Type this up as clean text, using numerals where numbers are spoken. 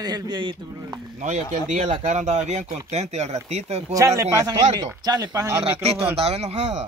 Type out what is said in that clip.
El viejito, bro. No, y aquel día la cara andaba bien contenta y al ratito después hablar con Estuardo. Al ratito andaba enojada.